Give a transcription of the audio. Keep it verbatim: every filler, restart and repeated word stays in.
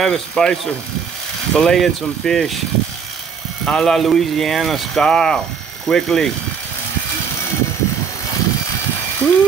Travis Spicer filleting some fish a la Louisiana style, quickly.